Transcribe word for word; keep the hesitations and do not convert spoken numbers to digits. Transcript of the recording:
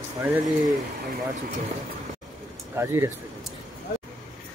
Finally हम आ चुके हैं काजी रेस्टोरेंट।